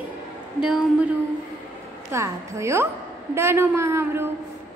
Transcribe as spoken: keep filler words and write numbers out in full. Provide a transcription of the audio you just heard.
ડમરું. તો આ થયો ડનો મહાવરો.